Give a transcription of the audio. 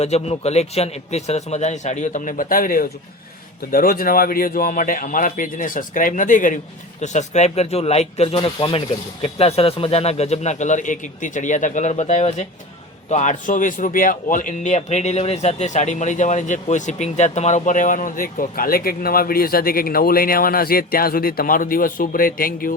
ગજબનું collection, એટલી સરસ મજાની સાડીઓ તમને બતાવી રહ્યો છું. તો દરરોજ નવા વિડીયો જોવા માટે અમારા પેજને સબસ્ક્રાઇબ નથી કર્યું તો સબસ્ક્રાઇબ કરજો, લાઇક કરજો અને કોમેન્ટ કરજો. કેટલા સરસ મજાના ગજબના કલર, એક એકથી ચડિયાતા કલર બતાવ્યા છે. તો 820 રૂપિયા, all India free delivery સાથે સાડી મળી જવાની છે. કોઈ શિપિંગ ચાર્જ તમારા ઉપર રહેવાનો નથી. તો કાલે કંઈક નવા વિડીયો સાથે કંઈક નવું લઈને આવવાના છીએ. ત્યાં સુધી તમારો દિવસ શુભ રહે. Thank you.